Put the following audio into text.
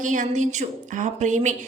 అందించు. ఆ ప్రేమే.